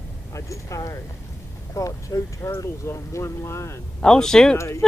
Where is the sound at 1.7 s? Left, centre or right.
Left.